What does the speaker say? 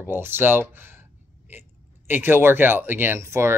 So it could work out again for